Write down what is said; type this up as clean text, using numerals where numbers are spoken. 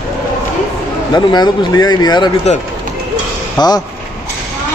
जानू मैं तो कुछ लिया ही नहीं यार अभी तक। हाँ।